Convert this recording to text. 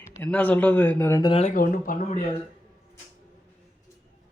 என்ன சொல்கிறது, இன்னும் 2 நாளைக்கு ஒன்றும் பண்ண முடியாது.